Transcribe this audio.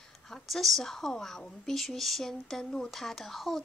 好，这时候啊，我们必须先登录它的后。